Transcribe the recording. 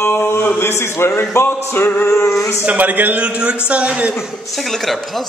At least he's wearing boxers. Somebody get a little too excited. Let's take a look at our puzzle.